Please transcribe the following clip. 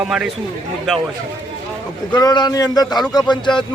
માટે શું મુદ્દાઓ છે? કુકરવાડાની અંદર તાલુકા પંચાયત.